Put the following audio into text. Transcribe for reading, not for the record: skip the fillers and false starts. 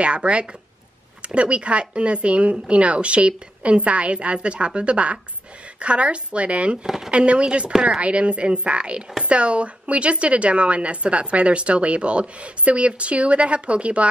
Fabric that we cut in the same, you know, shape and size as the top of the box. Cut our slit in, and then we just put our items inside. So we just did a demo on this, so that's why they're still labeled. So we have two that have Pokeblock.